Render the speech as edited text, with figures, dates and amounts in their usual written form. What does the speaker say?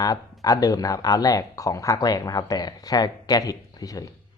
art เดิมนะครับ art แรกของภาคแรกนะครับ แต่แค่แก้เทคเฉยๆ